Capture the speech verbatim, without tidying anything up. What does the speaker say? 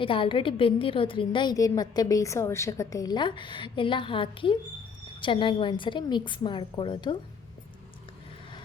ಇದು ಆಲ್ರೆಡಿ ಬೆಂದಿರೋದ್ರಿಂದ ಇದೇನು ಮತ್ತೆ ಬೇಯಿಸೋ ಅವಶ್ಯಕತೆ ಇಲ್ಲ. ಎಲ್ಲ ಹಾಕಿ ಚೆನ್ನಾಗಿ ಒಂದ್ಸರಿ ಮಿಕ್ಸ್ ಮಾಡ್ಕೊಳ್ಳೋದು.